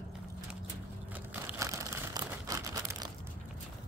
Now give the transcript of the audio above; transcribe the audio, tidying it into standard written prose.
(no speech)